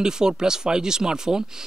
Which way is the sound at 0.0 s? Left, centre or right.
Right.